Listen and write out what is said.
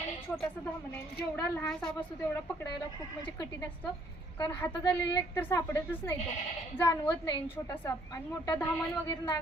छोटासा धामण आहे. जेवढा लहान साप असतो तेवढा पकडायला खूप म्हणजे कठीण असतं, कारण हातात आलेला एकतर सापडतच नाही, तो जाणवत नाही छोटा साप. आणि मोठा धामण वगैरे नाग.